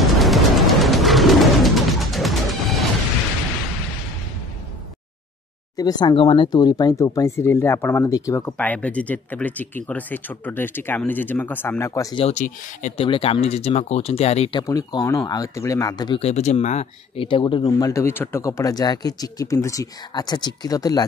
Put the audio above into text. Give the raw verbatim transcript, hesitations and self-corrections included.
ତେବେ ସାଙ୍ଗମାନେ, ତୋରି ପାଇଁ ତୋ ପାଇଁ ସିରିଏଲରେ ଆପଣମାନେ ଦେଖିବାକୁ ପାଇବେ ଯେ ଯେତେବେଳେ ଚିକିଙ୍କର ସେଇ ଛୋଟ ଡ୍ରେସଟି କାମିନୀ ଜେଜେମାଙ୍କ ସାମ୍ନାକୁ ଆସିଯାଉଛି, ଏତେବେଳେ କାମିନୀ ଜେଜେମା କହୁଛନ୍ତି, ଆରେ ଏଇଟା ପୁଣି କ'ଣ? ଆଉ ଏତେବେଳେ ମାଧବୀ କହିବେ ଯେ ମା, ଏଇଟା ଗୋଟେ ରୁମାଲଟା ବି ଛୋଟ କପଡ଼ା ଯାହାକି ଚିକି ପିନ୍ଧୁଛି। ଆଚ୍ଛା ଚିକି, ତୋତେ।